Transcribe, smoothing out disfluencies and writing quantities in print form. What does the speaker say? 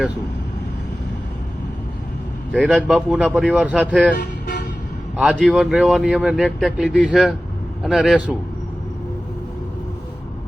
રહેશું. જયરાજ બાપુના પરિવાર સાથે આજીવન રહેવાની અમે નેકટેક લીધી છે અને રહેશું.